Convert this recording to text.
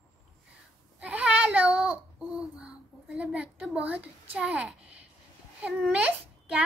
Hello, ओह वाह, वो वाला बैग तो बहुत अच्छा है। मिस, क्या?